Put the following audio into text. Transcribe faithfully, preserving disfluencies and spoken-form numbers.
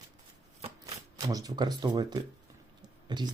Можуть використовувати різні.